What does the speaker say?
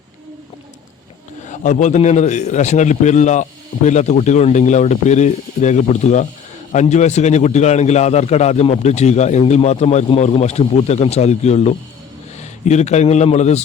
അതുപോലെ തന്നെയാണ് റേഷൻ കാർഡിൽ പേരില്ലാത്ത കുട്ടികളുണ്ടെങ്കിൽ അവരുടെ പേര് രേഖപ്പെടുത്തുക. 5 വയസ്സ് കഴിഞ്ഞ കുട്ടികളാണെങ്കിൽ ആധാർ കാർഡ് ആദ്യം അപ്ഡേറ്റ് ചെയ്യുക. എങ്കിൽ മാത്രമായിരിക്കും അവർക്ക് മസ്റ്ററിംഗ് പൂർത്തിയാക്കാൻ സാധിക്കുകയുള്ളൂ. ഈ ഒരു കാര്യങ്ങളെല്ലാം വളരെ.